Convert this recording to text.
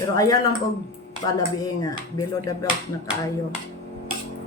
Pero ayaw lang kog palabi nga below the belt na kaayo.